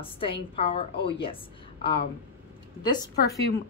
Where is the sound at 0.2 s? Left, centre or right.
Centre.